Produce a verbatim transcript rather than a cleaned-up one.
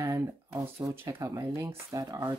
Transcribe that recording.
And also check out my links that are